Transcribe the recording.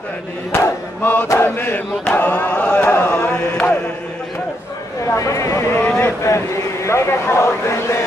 موت نے مکایا اے۔